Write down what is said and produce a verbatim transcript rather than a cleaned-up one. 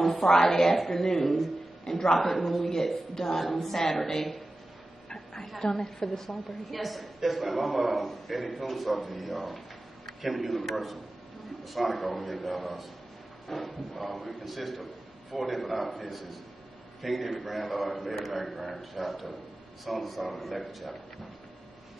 On Friday afternoon and drop it when we get done on Saturday. I- I've done that for this library. Yes, sir. Yes, ma'am. I'm uh, Eddie Kuntz of the uh, Kemet Universal Masonic Order here in Valdosta. Uh, we consist of four different outfits: King David Grand Lodge, Mary Mary Grand Chapter, Sons of Solomon Elected Chapter.